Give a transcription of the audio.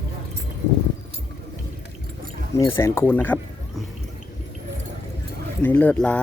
นี่แสนคูณนะครับ นี่เลิศล้า